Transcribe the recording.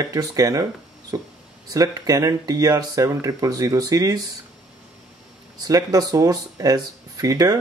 Select your scanner. So select Canon TR7000 series. Select the source as feeder.